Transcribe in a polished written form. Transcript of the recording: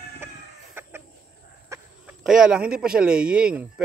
Kaya lang, hindi pa siya laying.